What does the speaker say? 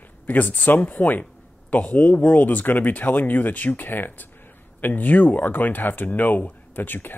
Because at some point, the whole world is going to be telling you that you can't, and you are going to have to know that you can.